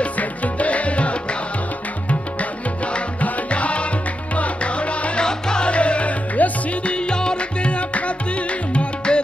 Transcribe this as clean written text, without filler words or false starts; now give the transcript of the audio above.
सजदे अदा बन जांदा यार मनाना औखा ए। सिर यार दियां कदमां ते।